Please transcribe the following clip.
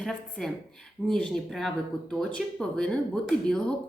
Гравцем. Нижній правий куточок повинен бути білого.